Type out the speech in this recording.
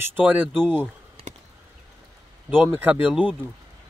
História do homem cabeludo.